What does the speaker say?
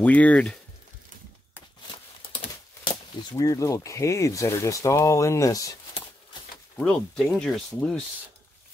These weird little caves that are just all in this real dangerous loose.